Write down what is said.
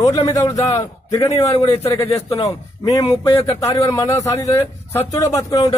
రోడ్ల మీద తిరగని వారిని కూడా హెచ్చరిక చేస్తున్నాం. మేము 31 తారీఖు వరకు మండలం సాధించే సత్తుడు బతుకులో ఉంటుంది.